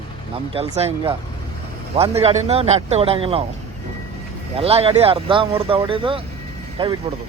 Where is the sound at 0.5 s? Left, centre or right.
Centre.